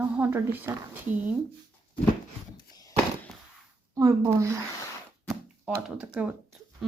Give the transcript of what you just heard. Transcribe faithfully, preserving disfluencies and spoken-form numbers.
До десяти. Ой, боже. От, от такий от.